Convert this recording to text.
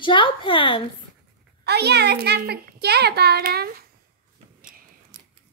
Gel pens. Oh yeah, let's not forget about them.